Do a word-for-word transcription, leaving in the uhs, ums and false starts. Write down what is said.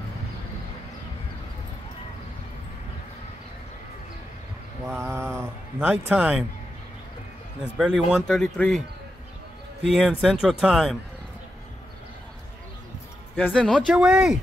Wow, nighttime. And it's barely one thirty-three P M Central Time. Ya es de noche, güey.